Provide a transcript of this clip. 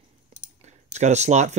It's got a slot for